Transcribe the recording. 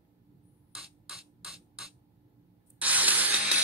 (no speech)